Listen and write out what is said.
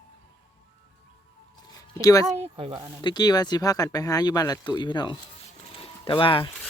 ตะกี้ว่า เห็ดไข่ ข้อยว่าอันนั้น ตะกี้ว่าสิพากันไปหาอยู่บ้านละตุ้ยพี่น้อง แต่ว่า